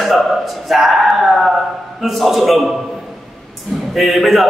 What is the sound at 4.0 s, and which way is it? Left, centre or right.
Speech, centre.